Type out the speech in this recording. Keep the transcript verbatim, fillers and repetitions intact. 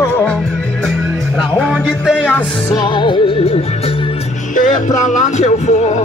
Pra onde tem a sol, é pra lá que eu vou.